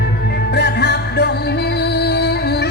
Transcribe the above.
ประทับดง